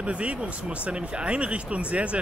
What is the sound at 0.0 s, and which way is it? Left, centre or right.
Speech, right.